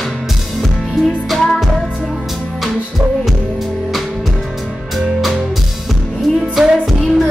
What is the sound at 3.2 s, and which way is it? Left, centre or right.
Music, centre.